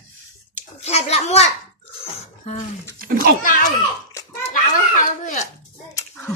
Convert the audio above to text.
ខែប្លាក់មាត់ អូ ដៅដៅហើយវា។